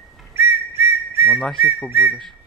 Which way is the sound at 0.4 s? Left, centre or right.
Right.